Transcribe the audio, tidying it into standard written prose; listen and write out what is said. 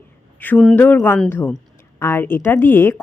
সুন্দর গন্ধ। আর এটা দিয়ে।